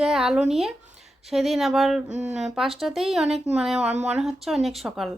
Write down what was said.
আলো নিয়ে, সেদিন আবার 5টাতেই অনেক মানে মনে হচ্ছে অনেক সকাল।